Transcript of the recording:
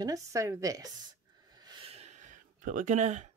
I'm going to sew this, but we're going to